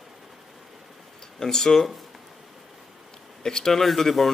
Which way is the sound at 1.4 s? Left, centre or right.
Centre.